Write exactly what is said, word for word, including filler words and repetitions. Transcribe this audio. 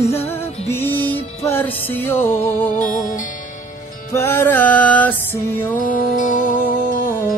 Labi para sa'yo, para sa'yo.